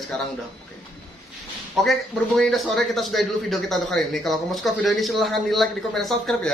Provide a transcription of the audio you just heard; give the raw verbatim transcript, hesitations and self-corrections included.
Sekarang udah oke. Oke, berhubung ini udah sore, kita sudahi dulu video kita untuk hari ini. Kalau kamu suka video ini, silahkan di like, di komen, dan subscribe ya.